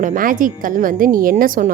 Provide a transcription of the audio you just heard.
Magic கல் வந்து நீ என்ன சொன்னாலும்.